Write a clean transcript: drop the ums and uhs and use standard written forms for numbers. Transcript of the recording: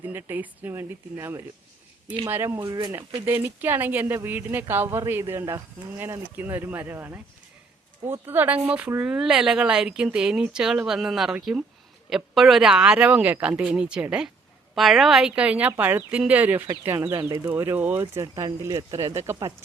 ഇതിന്റെ ടേസ്റ്റിന് വേണ്ടി തിന്നാൻ വരും. ഈ മരം മുഴുവൻ. അപ്പോൾ ഇതെനിക്കാണെങ്കിൽ എന്റെ വീടിനെ കവർ ചെയ്ത് കണ്ടോ ഇങ്ങനെ നിൽക്കുന്ന ഒരു മരമാണ്. പൂത്ത് തുടങ്ങുമ്പോൾ ഫുൾ ഇലകളായിരിക്കും, തേനീച്ചകൾ വന്ന് നിറയ്ക്കും. എപ്പോഴും ഒരു ആരവം കേൾക്കാം തേനീച്ചയുടെ. പഴമായി കഴിഞ്ഞാൽ പഴത്തിന്റെ ഒരു എഫക്റ്റാണ്. ഇതുണ്ട്, ഇത് ഓരോ തണ്ടിലും എത്ര ഇതൊക്കെ പച്ച.